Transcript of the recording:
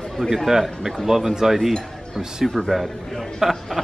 Look at that, McLovin's ID from Superbad.